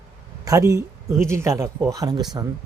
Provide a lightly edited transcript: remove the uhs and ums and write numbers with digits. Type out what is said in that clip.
달이 어질다라고 하는 것은